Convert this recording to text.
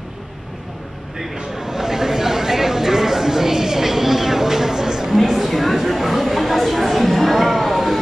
Messieurs, votre attention s'il vous plaît.